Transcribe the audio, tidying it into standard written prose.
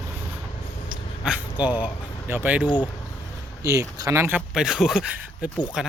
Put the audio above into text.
อ่ะก็เดี๋ยวไปดู อีกคันนั้นครับไปดู ไปปลูกคันนั้น